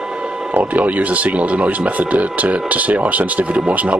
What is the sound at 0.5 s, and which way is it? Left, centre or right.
Speech, right.